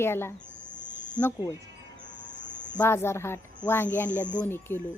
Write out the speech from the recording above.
याला नको होय. बाजार हाट, वांगी आणल्या 2 किलो.